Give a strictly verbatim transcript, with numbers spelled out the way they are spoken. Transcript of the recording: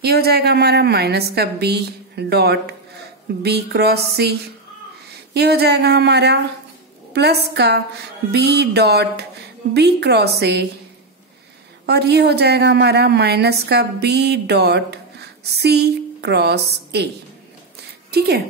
ये हो जाएगा हमारा माइनस का B dot B cross C, ये हो जाएगा हमारा प्लस का B dot B cross A और ये हो जाएगा हमारा माइनस का B dot C cross A, ठीक है।